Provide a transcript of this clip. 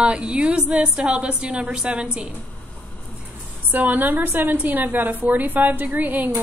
Use this to help us do number 17. So on number 17, I've got a 45-degree angle.